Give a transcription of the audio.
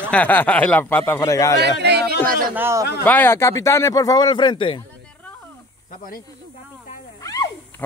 La pata fregada. Vaya, capitanes, por favor, al frente.